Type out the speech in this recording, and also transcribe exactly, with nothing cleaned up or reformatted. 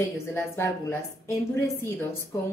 Sellos de las válvulas endurecidos con